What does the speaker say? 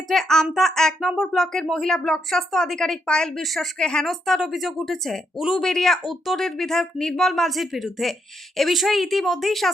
আমতা ১ নম্বর ব্লকের মহিলা ব্লক স্বাস্থ্য আধিকারিক পায়েল বিশ্বাসকে হেনস্থার অভিযোগ উঠেছে উলুবেড়িয়া উত্তরের বিধায়ক নির্মল মাঝির বিরুদ্ধে। এ বিষয়ে ইতিমধ্যেই।